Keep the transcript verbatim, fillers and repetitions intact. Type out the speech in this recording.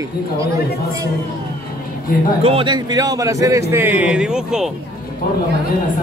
¿Cómo te has inspirado para hacer este dibujo? Por la mañana.